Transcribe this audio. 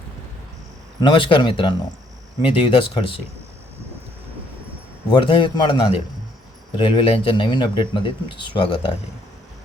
नमस्कार मित्रांनो, मी देवीदास खडसे. वर्धा यवतमाळ नांदेड रेल्वे लाईनच्या नवीन अपडेटमध्ये तुमचं स्वागत आहे.